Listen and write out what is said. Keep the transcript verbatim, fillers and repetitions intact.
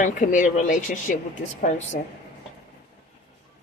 Committed relationship with this person.